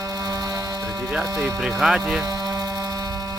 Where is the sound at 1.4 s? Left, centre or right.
Centre.